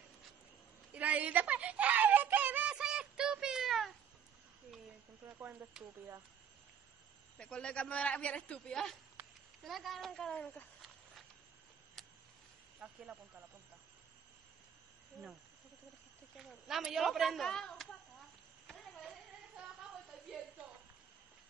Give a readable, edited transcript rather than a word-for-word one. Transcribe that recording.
Y la después, ¡ay, es que ves, soy estúpida! Sí, siempre me cogen de estúpida. Recuerda cuando era bien estúpida. Ven acá, ven acá, ven acá. Aquí en la punta, la punta. No. Dame, yo lo prendo. Vamos para acá.